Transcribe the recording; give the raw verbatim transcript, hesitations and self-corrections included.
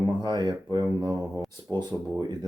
Вимагає певного способу.